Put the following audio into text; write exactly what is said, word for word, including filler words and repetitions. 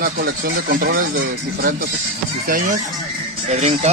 Una colección de controles de diferentes diseños de Dreamcast.